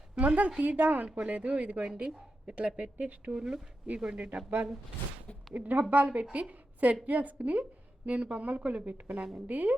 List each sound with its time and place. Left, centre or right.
0.2 s a woman's voice: right
2.6 s a woman's voice: right
3.3 s speech: centre
3.9 s speech: right
5.5 s a woman's voice: right